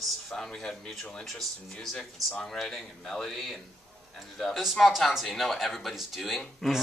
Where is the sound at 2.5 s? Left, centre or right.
Centre.